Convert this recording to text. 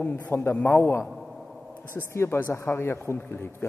Von der Mauer. Das ist hier bei Sacharja grundgelegt. Wir